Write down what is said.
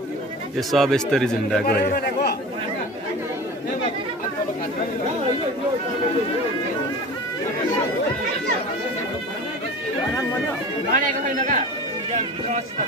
यो सब यसरी झुन्डाएको हो यो।